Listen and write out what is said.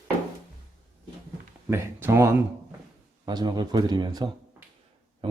네, 정원 마지막으로 보여드리면서.